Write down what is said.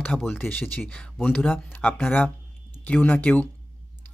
কথা বলতে এসেছি। বন্ধুরা, আপনারা কেউ না কেউ।